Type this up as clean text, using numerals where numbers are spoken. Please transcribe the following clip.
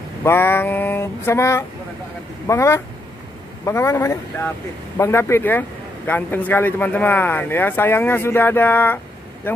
Bang sama Bang apa? Bang apa namanya? David. Bang David ya. Ganteng sekali teman-teman ya. Sayangnya sudah ada yang